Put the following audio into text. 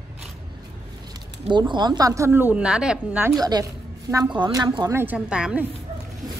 4 khóm toàn thân lùn, lá đẹp, lá nhựa đẹp. 5 khóm, 5 khóm này 180 này.